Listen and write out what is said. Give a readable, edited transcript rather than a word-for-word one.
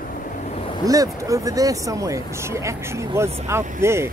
lived over there somewhere. She actually was out there.